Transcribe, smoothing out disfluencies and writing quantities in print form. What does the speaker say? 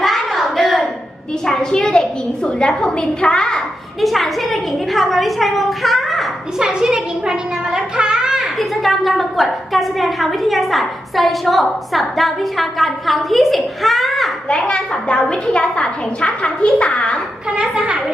บ้านหนองเดิน ดิฉันชื่อเด็กหญิงสุรพงษ์ลินค่ะ ดิฉันชื่อเด็กหญิงทิพากรวิชัยวงศ์ค่ะ ดิฉันชื่อเด็กหญิงพรณินามรสค่ะ กิจกรรมการประกวดการแสดงทางวิทยาศาสตร์ไซโชสัปดาห์วิชาการครั้งที่ 15 และงานสัปดาห์วิทยาศาสตร์แห่งชาติครั้งที่ 3 คณะสห